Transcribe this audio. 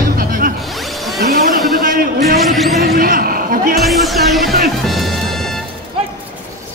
俺はまだ戦える、俺はまだ戦える、今起き上がりました。よかったです。